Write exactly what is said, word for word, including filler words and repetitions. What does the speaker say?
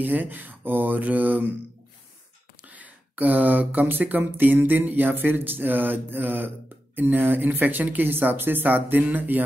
है और कम से कम तीन दिन या फिर इन्फेक्शन के हिसाब से सात दिन या।